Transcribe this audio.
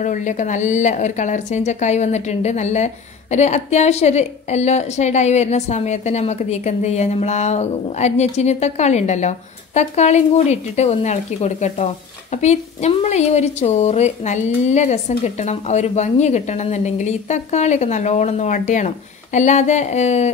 ഉള്ളിയൊക്കെ നല്ല ഒരു കളർ ചേഞ്ചൊക്കെ ആയി വന്നിട്ടുണ്ട്. നല്ല ഒരു അത്യാവശ്യം ഒരു യെല്ലോ ഷെയ്ഡായി വരുന്ന സമയത്ത് നമുക്ക് ഇതിലേക്ക് എന്ത് ചെയ്യാം, നമ്മൾ ആ അരിഞ്ഞച്ചിന് തക്കാളി ഉണ്ടല്ലോ, തക്കാളിയും കൂടി ഇട്ടിട്ട് ഒന്ന് ഇളക്കി കൊടുക്കട്ടോ. അപ്പോൾ ഈ നമ്മൾ ഈ ഒരു ചോറ് നല്ല രസം കിട്ടണം, ആ ഒരു ഭംഗി കിട്ടണം എന്നുണ്ടെങ്കിൽ ഈ തക്കാളിയൊക്കെ നല്ലോണം ഒന്ന് ഉടയണം. അല്ലാതെ.